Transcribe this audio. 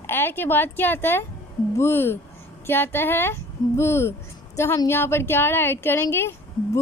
ए के बाद क्या आता है? ब। क्या आता है? ब। तो हम यहाँ पर क्या राइट करेंगे? ब।